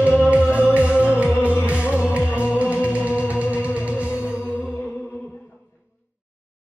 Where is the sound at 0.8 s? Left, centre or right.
Centre.